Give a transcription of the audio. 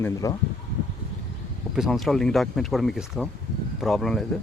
ఇందులో 30 సంవత్సరాల link documents కూడా మీకు ఇస్తాం, ప్రాబ్లం లేదు.